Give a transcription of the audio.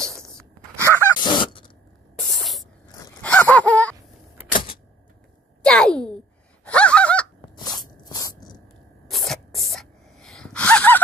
Die.